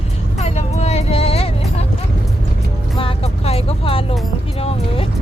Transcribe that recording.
ค่อยละเมื่อยเด้ มากับใครก็พาหลงพี่น้องเอ้ย